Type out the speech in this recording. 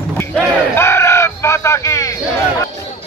भारत माता की।